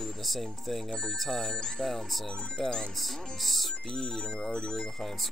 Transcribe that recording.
Doing the same thing every time. Bounce and bounce and speed, and we're already way behind.